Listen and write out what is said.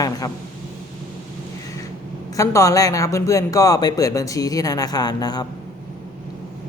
นะครับ ขั้นตอนแรกนะครับ เพื่อนๆก็ไปเปิดบัญชีที่ธนาคารนะครับ